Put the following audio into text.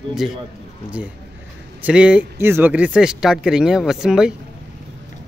जी जी, चलिए इस बकरी से स्टार्ट करेंगे वसीम भाई।